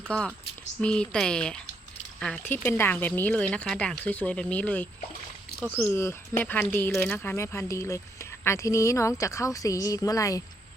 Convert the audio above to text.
ก็มีแต่ ที่เป็นด่างแบบนี้เลยนะคะ ด่างสวยๆแบบนี้เลย ก็คือแม่พันธุ์ดีเลยนะคะ แม่พันธุ์ดีเลยทีนี้น้องจะเข้าสีอีกเมื่อไหร่